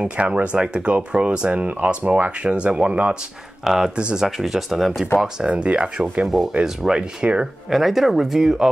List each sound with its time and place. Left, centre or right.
0.0 s speech: right
3.6 s speech: centre
4.4 s speech: centre
5.5 s speech: right
6.6 s speech: centre
7.0 s speech: right
7.7 s speech: centre